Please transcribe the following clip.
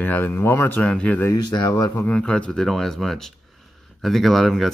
Have in Walmarts around here, they used to have a lot of Pokemon cards, but they don't as much. I think a lot of them got